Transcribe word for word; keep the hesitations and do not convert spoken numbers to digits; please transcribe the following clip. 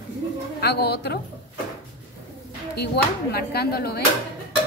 Hago otro, igual marcándolo en.